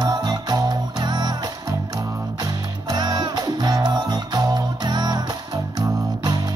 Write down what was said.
(no speech)